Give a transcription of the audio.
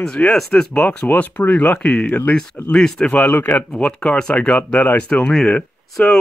Yes, this box was pretty lucky, at least if I look at what cards I got that I still needed. So